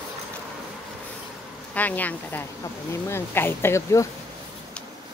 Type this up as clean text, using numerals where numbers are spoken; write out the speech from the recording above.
ทางย่างก็ได้ เข้าไปในเมืองไกลเติบอยู่